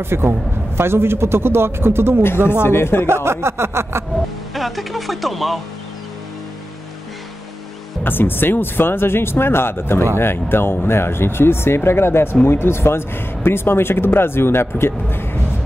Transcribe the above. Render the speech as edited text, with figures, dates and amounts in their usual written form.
Morphicon, faz um vídeo pro Tokudok com todo mundo, dando um alô. Seria legal, hein? É, até que não foi tão mal. Assim, sem os fãs a gente não é nada também, Claro. Né? Então, né, a gente sempre agradece muito os fãs, principalmente aqui do Brasil, né? Porque